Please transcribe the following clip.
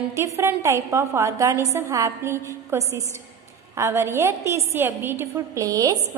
Different type of organisms happily coexist. Our earth is a beautiful place.